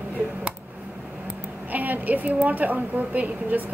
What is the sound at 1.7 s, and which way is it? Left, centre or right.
A woman's voice, right.